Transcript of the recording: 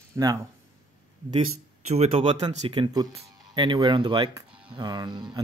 Now, these two little buttons you can put anywhere on the bike, on